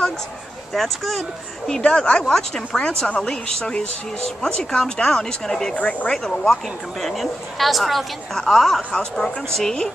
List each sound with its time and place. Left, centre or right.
0.7 s a woman's voice: centre
1.9 s speech: centre
5.8 s speech: left
6.0 s a woman's voice: centre